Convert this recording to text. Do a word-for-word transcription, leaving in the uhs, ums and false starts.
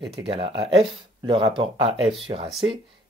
Est égal à A F, le rapport A F sur A C.